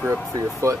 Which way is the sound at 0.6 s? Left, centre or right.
Right.